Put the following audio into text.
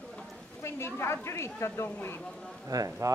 Quindi aggio ditto a Don Guido.